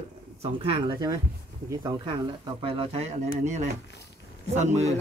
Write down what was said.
สองข้างแล้วใช่ไหมเมื่อกี้สองข้างแล้วต่อไปเราใช้อะไรอันนี้อะไร ส้นมือ